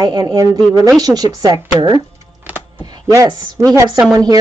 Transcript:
And in the relationship sector, yes, we have someone here.